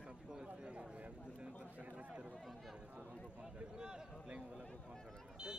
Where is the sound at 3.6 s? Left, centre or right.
Right.